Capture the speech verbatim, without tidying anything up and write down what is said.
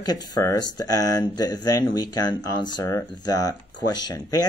It first and then we can answer the question. Pay.